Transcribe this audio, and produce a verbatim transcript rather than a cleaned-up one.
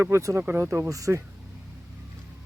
পরিচ্ছন্ন করা হতো অবশ্যই।